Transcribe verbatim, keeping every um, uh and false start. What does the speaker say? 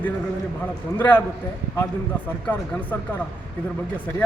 ದಿನಗಳಲ್ಲಿ ಬಹಳ ತೊಂದರೆ ಆಗುತ್ತೆ. ಆದ್ದರಿಂದ ಸರ್ಕಾರ, ಘನ ಸರ್ಕಾರ ಇದರ ಬಗ್ಗೆ ಸರಿಯಾದ.